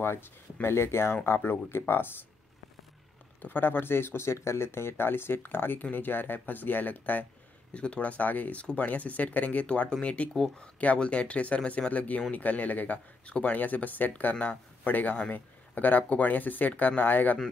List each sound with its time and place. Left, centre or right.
0.0 s speech: left
3.4 s speech: left